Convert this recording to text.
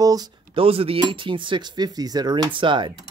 Those are the 18650s that are inside.